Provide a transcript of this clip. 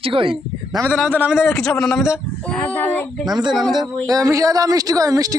মিষ্টি কই? নামি দে, নামি দে, নামি দে, কিছু হবে না, নামি দে, নামি দে, নামি দে। এ, মিষ্টি, মিষ্টি কই, মিষ্টি।